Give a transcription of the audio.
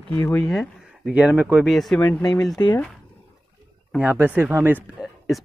की हुई है। रियर में कोई भी एसी वेंट नहीं मिलती है। यहाँ पे सिर्फ हमें इस।